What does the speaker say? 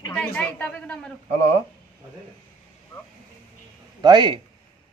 दाइ, तपाईँको number. Hello दाइ।